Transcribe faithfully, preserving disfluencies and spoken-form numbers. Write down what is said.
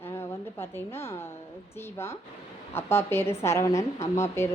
வந்து பார்த்திங்கன்னா ஜீவா, அப்பா பேர் சரவணன், அம்மா பேர்.